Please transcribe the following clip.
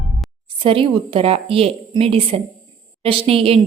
ಸರಿ ಉತ್ತರ A medicine. ಪ್ರಶ್ನೆ 8.